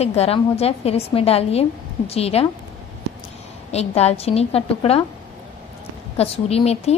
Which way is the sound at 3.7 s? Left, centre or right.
Left.